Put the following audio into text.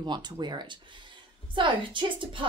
Want to wear it. So chest to